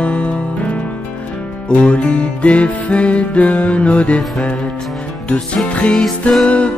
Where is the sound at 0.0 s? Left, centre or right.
Left.